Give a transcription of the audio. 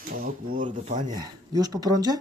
O kurde, panie. Już po prądzie?